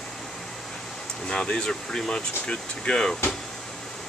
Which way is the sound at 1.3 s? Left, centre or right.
Centre.